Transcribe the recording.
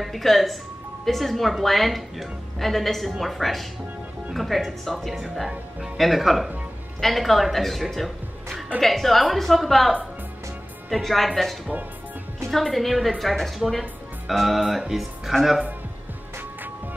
Because this is more bland, and then this is more fresh compared to the saltiness of that. And the color. And the color, that's true too. Okay, so I want to talk about the dried vegetable. Can you tell me the name of the dried vegetable again? It's kind of